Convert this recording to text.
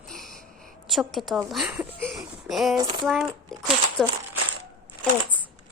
Çok kötü oldu. Slime koktu. Evet.